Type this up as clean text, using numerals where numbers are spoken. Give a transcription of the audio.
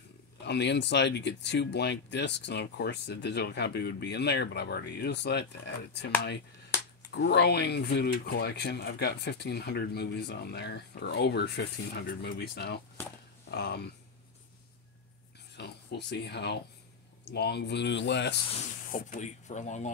On the inside, you get two blank discs, and of course the digital copy would be in there, but I've already used that to add it to my growing Vudu collection. I've got 1,500 movies on there, or over 1,500 movies now. So we'll see how long Vudu lasts, hopefully for a long, long